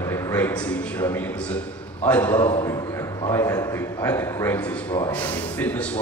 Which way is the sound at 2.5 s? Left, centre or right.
Centre.